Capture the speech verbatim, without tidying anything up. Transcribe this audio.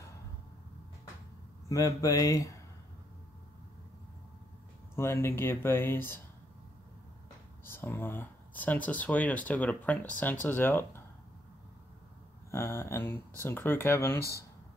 Med bay, landing gear bays, some uh, sensor suite. I've still got to print the sensors out, uh, and some crew cabins.